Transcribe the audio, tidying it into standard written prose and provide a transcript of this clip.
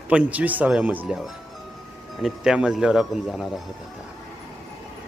25व्या मजल्यावर आणि त्या मजल्यावर आपण जाणार आहोत आता.